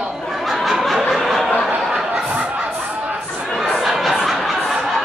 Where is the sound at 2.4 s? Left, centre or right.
Right.